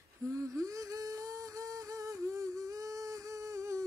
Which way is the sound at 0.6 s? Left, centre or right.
Right.